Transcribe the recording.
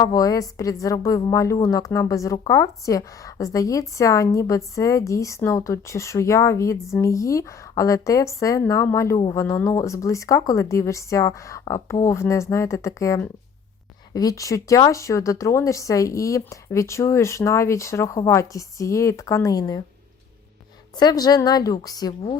Еспріт зробив малюнок на безрукавці. Здається, ніби це дійсно тут чешуя від змії, але те все намальовано. Ну, зблизька, коли дивишся, повне, знаєте, таке відчуття, що дотронешся і відчуєш навіть шероховатість цієї тканини. Це вже на люксі був.